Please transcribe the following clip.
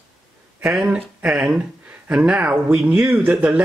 N, N, and now we knew that the